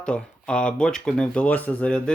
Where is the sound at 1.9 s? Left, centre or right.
Centre.